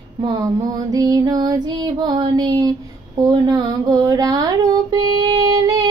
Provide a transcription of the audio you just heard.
মম দিন জীবনে, পূর্ণ গোরা রূপে এলে।